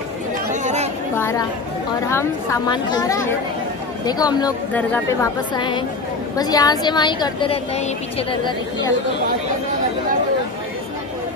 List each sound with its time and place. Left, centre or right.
0.5 s chatter: centre
1.1 s a sound: centre
2.0 s a woman's voice: centre